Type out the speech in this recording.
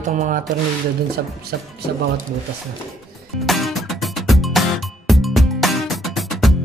Itong mga tornilyo dun sa bawat butas na.